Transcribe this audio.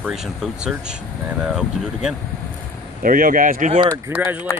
Operation Food Search, and I hope to do it again. There we go, guys. Good work. Congratulations.